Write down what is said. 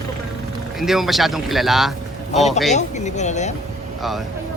Hindi mo masyadong kilala. Okay. Manny Pacquiao? Hindi ko kilala yan. Oh.